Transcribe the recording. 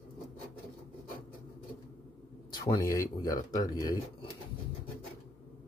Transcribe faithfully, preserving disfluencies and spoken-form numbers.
twenty-eight, we got a thirty-eight.